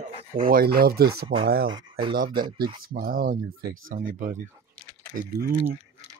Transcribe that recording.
Oh, I love the smile. I love that big smile on your face, honey buddy. I do.